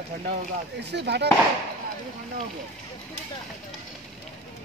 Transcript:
ठंडा होगा। इसी भाटा। ठंडा हो गया।